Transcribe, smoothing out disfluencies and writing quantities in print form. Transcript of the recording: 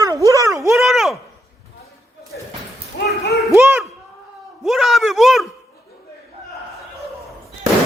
Vur onu, vur onu. Vur, vur. Vur abi, vur.